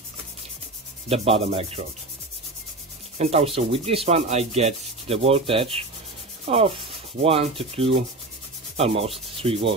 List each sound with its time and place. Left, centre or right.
1.0 s sanding: centre
3.2 s sanding: centre